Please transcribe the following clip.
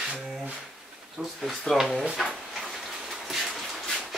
Tu z tej strony.